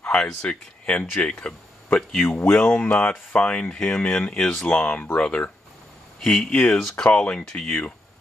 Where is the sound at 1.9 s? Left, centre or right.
Left.